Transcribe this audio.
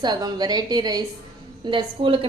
சாதம், variety rice, இந்த ஸ்கூலுக்கு.